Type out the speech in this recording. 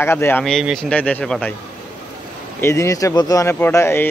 টাকা দে, আমি এই মেশিনটাই দেশে পাঠাই। এই জিনিসটা বর্তমানে প্রোডাক্ট। এই।